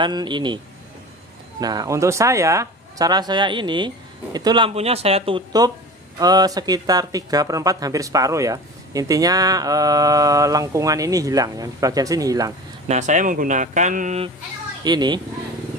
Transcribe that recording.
Ini. Nah, untuk saya, cara saya ini, itu lampunya saya tutup sekitar 3/4, hampir separuh ya. Intinya lengkungan ini hilang, yang bagian sini hilang. Nah, saya menggunakan ini.